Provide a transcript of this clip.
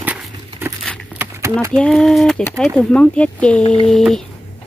Nó thiết chỉ thấy thường mong thiết chè.